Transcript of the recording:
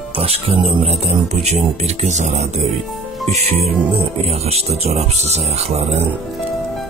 Başqa nömrədən bu gün bir qız aradı. Üşüyürmü yağışda corabsız ayaqların?